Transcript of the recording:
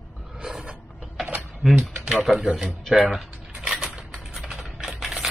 嗯，我跟住嚟先，正啊！